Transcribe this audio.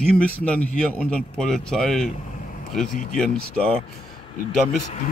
Die müssen dann hier unseren Polizeipräsidiens da, die